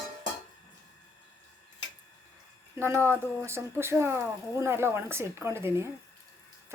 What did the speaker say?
ನಾನು ಅದು ಶಂಖಪುಷ್ಪ ಹೂವನ್ನೆಲ್ಲ ಒಣಗಿಸಿ ಇಟ್ಕೊಂಡಿದ್ದೀನಿ.